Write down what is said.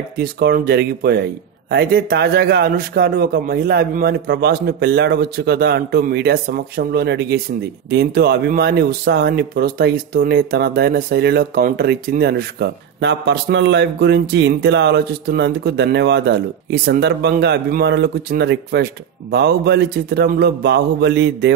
తీసుకోవడం జరిగిపోయాయి. అయితే తాజాగా అనుష్కను ఒక మహిళా అభిమాని ప్రభాస్ను పెళ్లాడవచ్చు కదా అంటూ మీడియా సమక్షంలోనే అడిగేసింది. దీంతో అభిమాని ఉత్సాహాన్ని ప్రోత్సహిస్తూనే తనదైన శైలిలో కౌంటర్ ఇచ్చింది అనుష్క. నా పర్సనల్ లైఫ్ గురించి ఇంతలా ఆలోచిస్తున్నందుకు ధన్యవాదాలు. ఈ సందర్భంగా అభిమానులకు చిన్న రిక్వెస్ట్. బాహుబలి చిత్రంలో బాహుబలి.